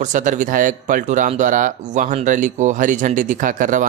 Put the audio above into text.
सदर विधायक पलटूराम द्वारा वाहन रैली को हरी झंडी दिखाकर रवाना।